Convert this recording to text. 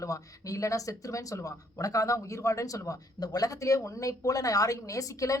சொல்லுவான். நீ இல்லைன்னா செத்துருவேன்னு சொல்லுவான். உனக்காக தான் உயிர் வாழ்றேன்னு சொல்லுவான். இந்த உலகத்திலேயே உன்னை போல நான் யாரையும் நேசிக்கலன்னு.